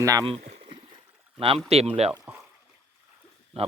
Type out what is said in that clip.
น้ำเต็มแล้วนะครับ